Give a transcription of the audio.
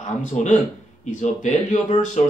암소는 is a valuable source.